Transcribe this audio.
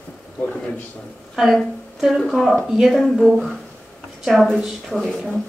Welcome in. Ale tylko jeden Bóg chciał być człowiekiem.